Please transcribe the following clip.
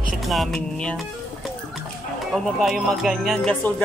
Shit namin niya. Huwag na tayo magganyan. Gasol.